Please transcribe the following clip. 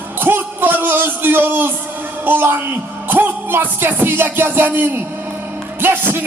Kurtları özlüyoruz. Ulan kurt maskesiyle gezenin leşini.